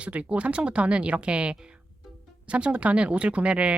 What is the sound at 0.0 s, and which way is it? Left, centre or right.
Speech, right.